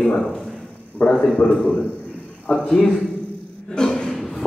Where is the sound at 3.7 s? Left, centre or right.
Centre.